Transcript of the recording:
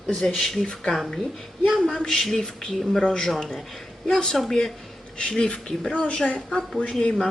Ze śliwkami. Ja mam śliwki mrożone. Ja sobie śliwki mrożę, a później mam.